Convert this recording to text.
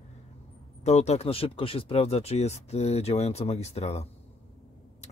To tak na szybko się sprawdza, czy jest działająca magistrala.